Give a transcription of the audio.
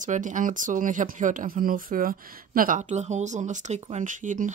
Ready angezogen. Ich habe mich heute einfach nur für eine Radlerhose und das Trikot entschieden.